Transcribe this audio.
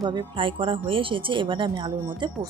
ভাবে ফ্রাই করা হয়ে এসেছে। এবারে আমি আলুর মধ্যে পুর।